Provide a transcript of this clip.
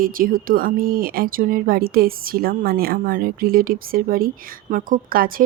যেহেতু আমি একজনের বাড়িতে এসেছিলাম, মানে আমার এক রিলেটিভসের বাড়ি, আমার খুব কাছে।